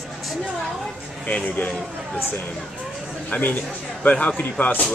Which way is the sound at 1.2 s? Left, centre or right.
Left.